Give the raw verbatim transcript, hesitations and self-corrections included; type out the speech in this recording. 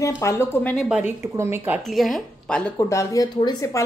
पालक को मैंने बारीक टुकड़ों में काट लिया है, पालक को डाल दिया। थोड़े से पालक।